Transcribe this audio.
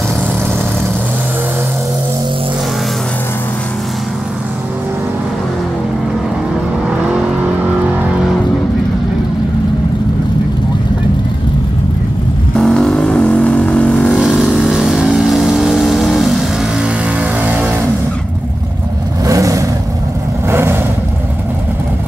(no speech)